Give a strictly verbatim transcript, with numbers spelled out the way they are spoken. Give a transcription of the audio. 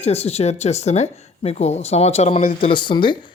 చేసి షేర్ చేస్తేనే మీకు సమాచారం అనేది తెలుస్తుంది.